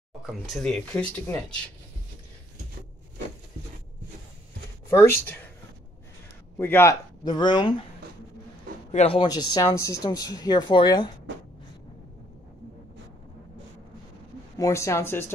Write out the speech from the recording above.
Welcome to the Acoustic Nitch. First, we got the room. We got a whole bunch of sound systems here for you. More sound systems.